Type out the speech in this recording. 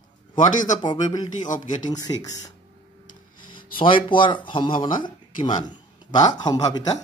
What is the probability of getting 6? 6 পোৱাৰ সম্ভাৱনা কিমান বা সম্ভাৱিতা?